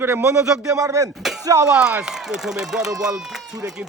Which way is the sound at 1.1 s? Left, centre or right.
Centre.